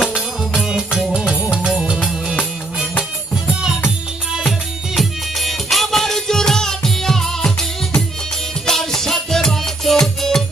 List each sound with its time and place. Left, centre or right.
0.5 s music: centre
3.5 s music: centre
4.9 s music: centre